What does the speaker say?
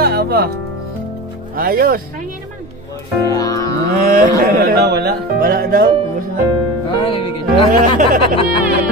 Aba. Ayos. Pahingi naman. Wala, wala. Wala daw. Ubos na. Ay, bigay.